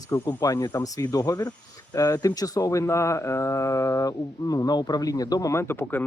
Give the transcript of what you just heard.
Компанією там свій договір тимчасовий ну, на управління до моменту, поки.